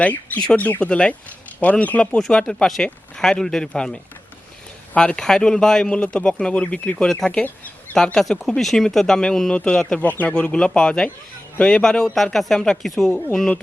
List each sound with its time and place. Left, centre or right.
0.0 s speech: left
4.9 s speech: centre